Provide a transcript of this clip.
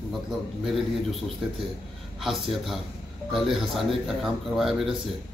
मतलब मेरे लिए जो सोचते थे, हास्य था, पहले हंसाने का काम करवाया मेरे से।